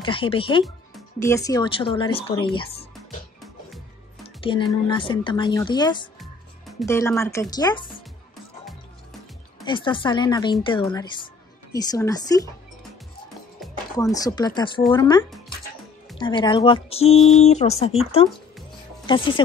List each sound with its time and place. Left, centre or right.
0.0 s speech: centre
4.4 s speech: centre
9.7 s speech: centre
14.1 s speech: centre
19.0 s speech: centre